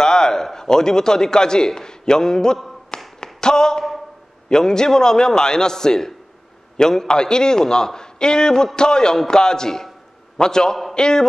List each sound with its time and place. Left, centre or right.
0.0 s a man's voice: centre
3.2 s a sound: centre
4.5 s a man's voice: centre